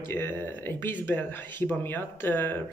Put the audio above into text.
Egy Bisbel hiba miatt.